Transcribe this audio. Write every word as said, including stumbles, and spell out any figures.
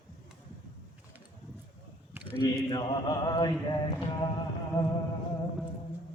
Vinayaka.